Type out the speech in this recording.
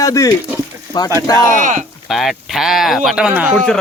അത് പട്ട. പട്ട വന്നാ.